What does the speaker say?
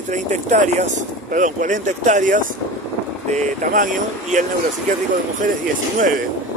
30 hectáreas, perdón, 40 hectáreas de tamaño, y el neuropsiquiátrico de mujeres 19.